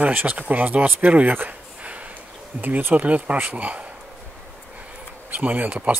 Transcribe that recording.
Сейчас какой у нас 21 век. 900 лет прошло с момента.